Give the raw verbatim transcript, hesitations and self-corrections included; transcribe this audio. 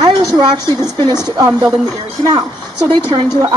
Irish were actually just finished um, building the Erie Canal, so they turned to the